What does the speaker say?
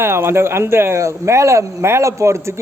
அந்த அந்த மேலே போகிறதுக்கு.